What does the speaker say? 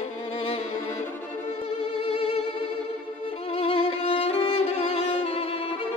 (no speech)